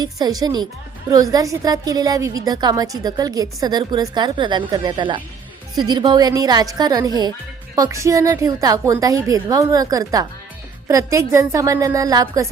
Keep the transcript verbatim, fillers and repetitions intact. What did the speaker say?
शैक्षणिक, रोजगार क्षेत्रात केलेल्या विविध कामाची दखल घेत सदर पुरस्कार प्रदान करण्यात आला. सुधीर भाऊ यांनी राजकारण हे पक्षीय न ठेवता, कोणताही भेदभाव न करता प्रत्येक जनसामान्यांना लाभ कसा.